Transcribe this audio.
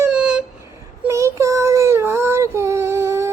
மெய்க்காதல் வாழ்க.